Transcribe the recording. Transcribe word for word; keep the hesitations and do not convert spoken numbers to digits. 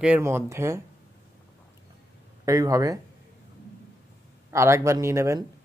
এর মধ্যে এইভাবে আর একবার নিয়ে নেবেন।